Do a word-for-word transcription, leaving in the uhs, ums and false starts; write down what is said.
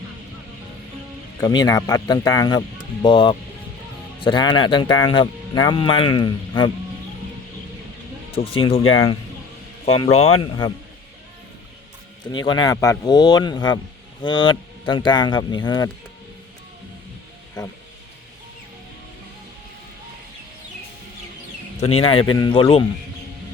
ก็มีหน้าปัดต่างๆครับ บอก สถานะต่างๆครับ น้ำมันครับ ทุกสิ่งทุกอย่าง ความร้อนครับ ตัวนี้ก็หน้าปัดโวลต์ครับเฮิร์ตต่างๆ ครับนี่เฮิร์ต ครับ ตัวนี้น่าจะเป็น volume.